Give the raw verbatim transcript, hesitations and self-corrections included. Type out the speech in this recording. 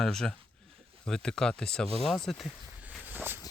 Вже витикатися, вилазити.